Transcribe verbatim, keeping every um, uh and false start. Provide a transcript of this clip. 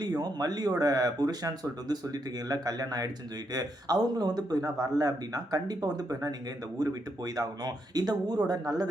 மல்லியோட புருஷன்னு சொல்லிட்டு வந்து சொல்லிட்டு இருக்கீங்கல்ல, கல்யாணம் ஆயிடுச்சுன்னு சொல்லிட்டு, அவங்களும் வந்து பார்த்தீங்கன்னா வரல அப்படின்னா, கண்டிப்பா வந்து பார்த்தீங்கன்னா நீங்க இந்த ஊர விட்டு போய் தான் ஆகணும். இந்த ஊரோட நல்லது.